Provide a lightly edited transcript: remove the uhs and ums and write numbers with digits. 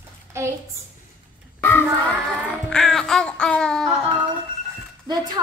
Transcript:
8, 9. Uh-oh. The